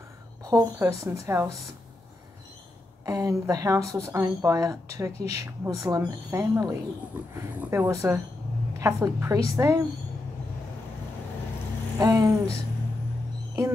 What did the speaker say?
Poor person's house, and the house was owned by a Turkish Muslim family. There was a Catholic priest there, and in